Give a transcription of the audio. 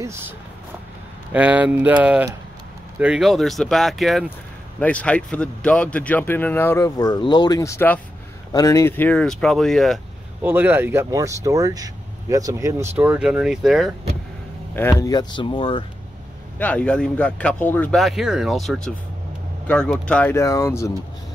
And there you go. There's the back end. Nice height for the dog to jump in and out of, or loading stuff. Underneath here is probably, oh, look at that. You got more storage. You got some hidden storage underneath there. And you got some more, yeah, you got even got cup holders back here and all sorts of cargo tie downs and